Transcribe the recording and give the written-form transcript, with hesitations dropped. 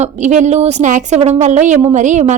వీళ్ళు స్నాక్స్ ఇవ్వడం వల్ల ఏమో మరి.